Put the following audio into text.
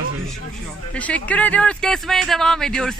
Teşekkür ediyoruz. Gezmeye devam ediyoruz.